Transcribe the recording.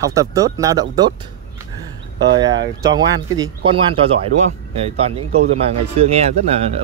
Học tập tốt, lao động tốt, rồi trò ngoan, cái gì con ngoan trò giỏi, đúng không? Đấy, toàn những câu mà ngày xưa nghe rất là.